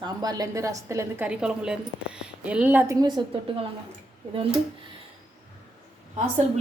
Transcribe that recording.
சாம்பார்லேருந்து, ரசத்துலேருந்து, கறி குழம்புலேருந்து எல்லாத்துக்குமே தொட்டுக்கலாங்க. இது வந்து வாசல்.